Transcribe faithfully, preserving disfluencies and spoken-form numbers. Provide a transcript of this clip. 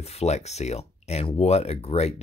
Flex Seal. And what a great